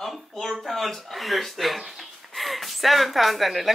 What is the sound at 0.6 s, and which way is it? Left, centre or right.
Speech, centre.